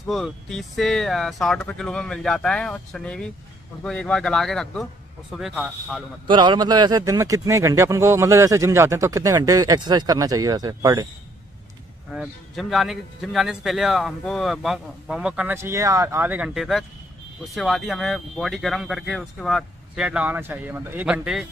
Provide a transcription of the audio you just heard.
वो 30 से 60 रुपये किलो में मिल जाता है। और चने भी उनको एक बार गला के रख दो और सुबह खा लो। मतलब तो राहुल, मतलब ऐसे दिन में कितने घंटे अपन को, मतलब ऐसे जिम जाते हैं तो कितने घंटे एक्सरसाइज करना चाहिए वैसे per day? Gym जाने से पहले हमको वार्म अप करना चाहिए आधे घंटे तक। उसके बाद ही हमें बॉडी गर्म करके उसके बाद सेट लगाना चाहिए, मतलब 1 घंटे।